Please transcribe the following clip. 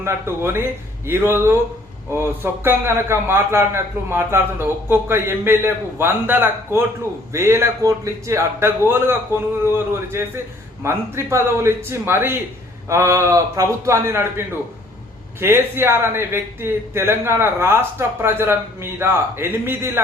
ఉన్నట్టు కొని ఈరోజు సొక్కం గనక మాట్లాడినట్లు మాట్లాడుతుండే. ఒక్కొక్క ఎమ్మెల్యేకు వందల కోట్లు, వేల కోట్లు ఇచ్చి అడ్డగోలుగా కొనుగోలు చేసి మంత్రి పదవులు ఇచ్చి మరీ ప్రభుత్వాన్ని నడిపిండు. కేసీఆర్ అనే వ్యక్తి తెలంగాణ రాష్ట్ర ప్రజల మీద 8